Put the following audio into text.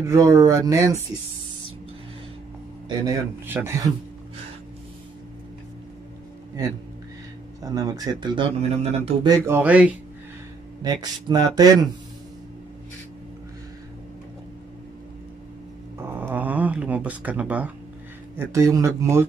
Hydroranensis. Ayun na yun. Siya na yun. Ayan. Sana mag-settle down. Uminom na ng tubig. Okay. Next natin. Ah, lumabas ka na ba? Ito yung nag-molt.